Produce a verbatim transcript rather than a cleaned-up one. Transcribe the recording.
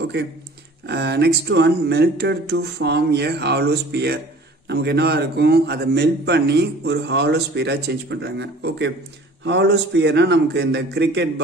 Okay, next one, melted to form a hollow sphere. நமக்கு என்னவா இருக்கும்? அதை மெல்ட் பண்ணி ஒரு ஹாலோ ஸ்பியராக சேஞ்ச் பண்ணுறாங்க. ஓகே, ஹாலோ ஸ்பியர்னால் நமக்கு இந்த கிரிக்கெட்.